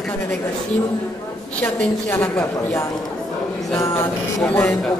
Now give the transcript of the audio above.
Să ne regăsim și atenția la cotidian, la acțiunile.